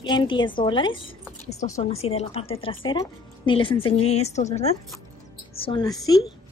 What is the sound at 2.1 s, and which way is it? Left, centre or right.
A woman's voice, left.